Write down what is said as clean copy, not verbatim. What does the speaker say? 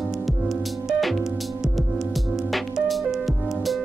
(no speech)